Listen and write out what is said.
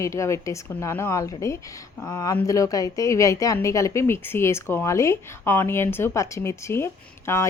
నీట్గా పెట్టేసుకున్నాను ఆల్రెడీ. అందులోకి అయితే ఇవి అయితే అన్నీ కలిపి మిక్సీ చేసుకోవాలి. ఆనియన్స్, పచ్చిమిర్చి.